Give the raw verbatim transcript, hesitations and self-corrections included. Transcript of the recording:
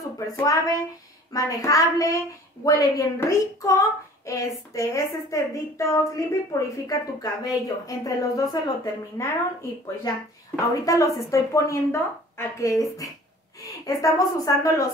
Súper suave, manejable, huele bien rico. Este es este detox, limpia y purifica tu cabello. Entre los dos se lo terminaron y pues ya. Ahorita los estoy poniendo a que este, estamos usando los